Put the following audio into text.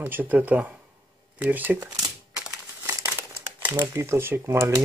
Значит, это персик, напиточек, малина.